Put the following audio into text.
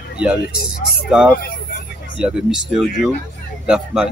Il y avait Staff, il y avait Mr. Joe, Dafman.